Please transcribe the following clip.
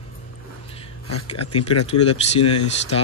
A temperatura da piscina está.